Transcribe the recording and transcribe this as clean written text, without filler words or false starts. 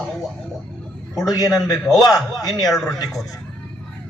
ಹುಡುಗ ಏನನ್ಬೇಕು? ಅವ್ವ, ಇನ್ ಎರಡು ರೊಟ್ಟಿ ಕೊಡು.